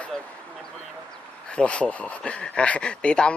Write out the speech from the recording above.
จากมีนบุรีนะ โอ้โห ตีตาม